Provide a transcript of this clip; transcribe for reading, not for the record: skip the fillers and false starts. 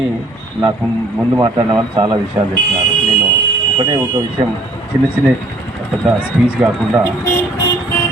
నాకు ముందు మాట్లాడిన వాళ్ళు చాలా విషయాలు చెప్పినారు. నేను ఒకటే ఒక విషయం, చిన్న చిన్న పెద్ద స్పీచ్ కాకుండా.